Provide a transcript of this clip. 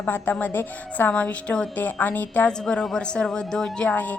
भातामध्ये समाविष्ट होते आणि त्याचबरोबर सर्व दोष जे आहे.